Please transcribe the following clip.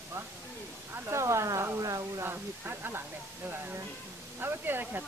走啊，有啦有啦。啊人咧，落来啊！啊，欲叫来徛。